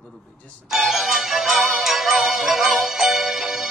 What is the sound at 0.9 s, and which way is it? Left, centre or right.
Music, centre.